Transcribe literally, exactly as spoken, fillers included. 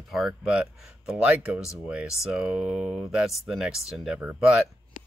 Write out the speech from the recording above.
Park, but the light goes away, so that's the next endeavor. But